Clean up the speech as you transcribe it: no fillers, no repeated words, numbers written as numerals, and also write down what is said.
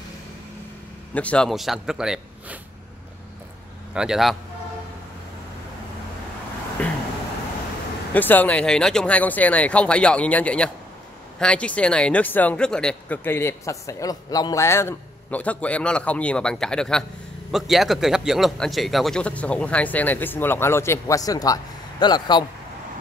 Nước sơn màu xanh rất là đẹp. Đó, anh chị thấy không? Nước sơn này thì nói chung hai con xe này không phải dọn gì nha anh chị nha. Hai chiếc xe này nước sơn rất là đẹp, cực kỳ đẹp, sạch sẽ luôn. Lông lá, nội thất của em nó là không gì mà bàn cãi được ha. Mức giá cực kỳ hấp dẫn luôn. Anh chị nào có chú thích sở hữu hai xe này cứ xin vui lòng alo cho em qua số điện thoại đó là 0.